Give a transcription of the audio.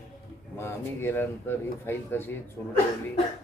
मग आम्ही गेल्यानंतर ही फाईल तशी सुरू ठेवली.